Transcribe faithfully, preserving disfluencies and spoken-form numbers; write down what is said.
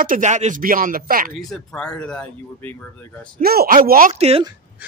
After that is beyond the fact. He said prior to that you were being verbally aggressive. No, I walked in.